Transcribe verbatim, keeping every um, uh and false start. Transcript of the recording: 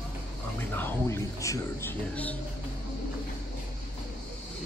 I'm in a holy church, yes.